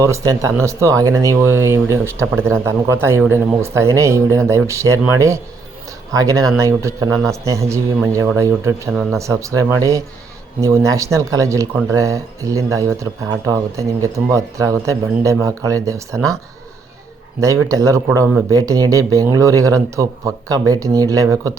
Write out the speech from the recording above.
ತೋರಿಸ್ತೆ ಅಂತ ಅನ್ನಿಸ್ತು. ಹಾಗೆಯೇ ನೀವು ಈ ವಿಡಿಯೋ ಇಷ್ಟಪಡ್ತೀರಾ ಅಂತ ಅನ್ಕೋತಾ ಈ ವಿಡಿಯೋನ ಮುಗಿಸ್ತಾ ಇದ್ದೀನಿ. ಈ ವಿಡಿಯೋನ ದಯವಿಟ್ಟು ಶೇರ್ ಮಾಡಿ. ಹಾಗೆಯೇ ನನ್ನ ಯೂಟ್ಯೂಬ್ ಚಾನಲ್ನ ಸ್ನೇಹಜೀವಿ ಮಂಜೇಗೌಡ ಯೂಟ್ಯೂಬ್ ಚಾನಲ್ನ ಸಬ್ಸ್ಕ್ರೈಬ್ ಮಾಡಿ. ನೀವು ನ್ಯಾಷನಲ್ ಕಾಲೇಜ್ ಇಳ್ಕೊಂಡ್ರೆ ಇಲ್ಲಿಂದ 50 ರೂಪಾಯಿ ಆಟೋ ಆಗುತ್ತೆ, ನಿಮಗೆ ತುಂಬ ಹತ್ತಿರ ಆಗುತ್ತೆ ಬಂಡೆ ಮಹಾಕಾಳಿ ದೇವಸ್ಥಾನ. ದಯವಿಟ್ಟು ಎಲ್ಲರೂ ಕೂಡ ಒಮ್ಮೆ ಭೇಟಿ ನೀಡಿ. ಬೆಂಗಳೂರಿಗರಂತೂ ಪಕ್ಕ ಭೇಟಿ ನೀಡಲೇಬೇಕು.